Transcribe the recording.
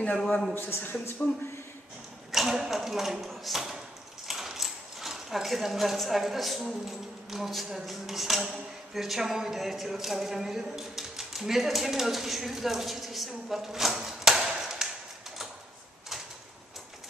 რო არ მოგვცა სახელმწიფომ, ქმარი პატიმარი მყავს. აქედან რაც წავიდა, სულ მოცდა ისა, ვერ ჩამოვიდა ერთი რო წავიდა მერე და მე და ჩემი ოთხი შვილი დავრჩით ისე უპატიუროდ.